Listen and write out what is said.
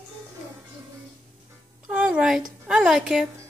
All right, I like it.